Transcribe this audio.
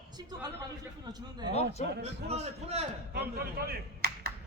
침투 가져가주실 주는데. 왜 콜 안해 콜해. 까비 까비 까비.